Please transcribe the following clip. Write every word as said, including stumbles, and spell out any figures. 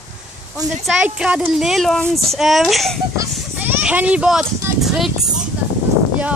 Und er zeigt gerade Lelons ähm, Pennyboard-Tricks. Ja.